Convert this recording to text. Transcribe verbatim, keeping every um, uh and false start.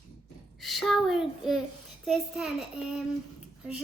Shower, y, to jest ten ym,